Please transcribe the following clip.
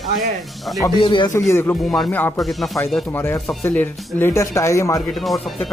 आया है। अभी अभी ऐसे ये देख लो बूम आर्मी, आपका कितना फायदा है तुम्हारा यार, सबसे लेटेस्ट आया ये मार्केट में और सबसे।